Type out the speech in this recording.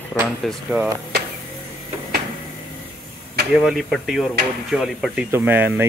Front इसका ये वाली पट्टी और वो नीचे वाली पट्टी तो मैं नहीं।